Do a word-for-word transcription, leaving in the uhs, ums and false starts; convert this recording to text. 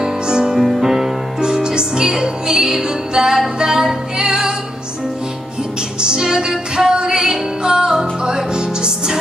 Just give me the bad, bad news. You can sugarcoat it or just tell.